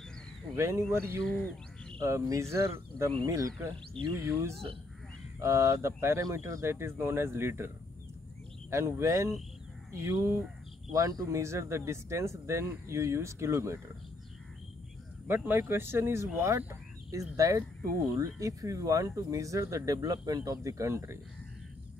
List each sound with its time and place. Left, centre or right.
0.6 s speech: right
1.3 s bird: centre
2.0 s speech: right
15.2 s speech: right
17.4 s speech: right